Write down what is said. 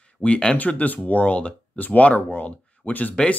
We entered this world, this water world, which is